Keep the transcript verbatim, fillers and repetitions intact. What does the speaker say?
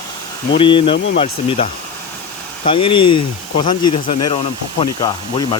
물이 너무 맑습니다. 당연히 고산지대에서 내려오는 폭포니까 물이 맑.